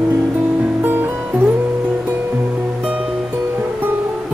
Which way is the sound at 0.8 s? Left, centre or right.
Right.